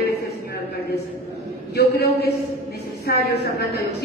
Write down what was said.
Debe ser, señora alcaldesa. Yo creo que es necesario esa planta de oxígeno.